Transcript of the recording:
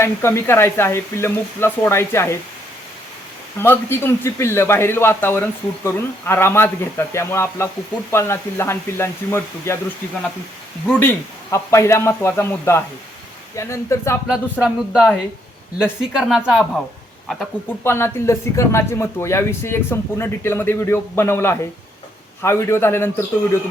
Time कमी करायचा आहे, पिल्लं मुक्तला सोडायचे आहेत. मग ती तुमची पिल्लं बाहेरील वातावरण सूट करून आरामात घेतात. त्यामुळे आपला कुक्कुटपालनातील लहान पिल्लांची मरतूक या दृष्टिकोनातून ब्रुडिंग हा पहिला महत्त्वाचा मुद्दा आहे. त्यानंतरचा आपला दुसरा मुद्दा आहे लसीकरणाचा अभाव. आता कुक्कुटपालनातील लसीकरणाचे महत्त्व याविषयी एक संपूर्ण डिटेलमध्ये व्हिडिओ बनवला आहे. हा व्हिडिओ झाल्यानंतर तो व्हिडिओ.